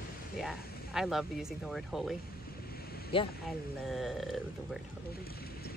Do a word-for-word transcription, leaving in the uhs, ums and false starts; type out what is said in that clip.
Yeah, I love using the word holy. Yeah. I love the word holy.